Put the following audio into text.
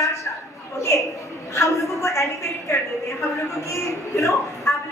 Okay, हम लोगों को एलिवेट कर देते हैं, हम लोगों की।